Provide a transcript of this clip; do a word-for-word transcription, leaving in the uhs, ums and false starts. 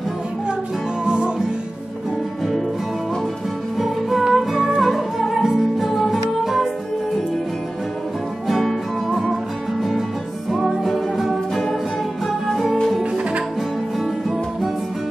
(no speech)